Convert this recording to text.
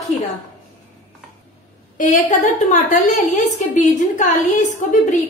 खीरा। एक अदद टमाटर ले लिए, इसके बीज निकाल लिए, इसको भी बारीक।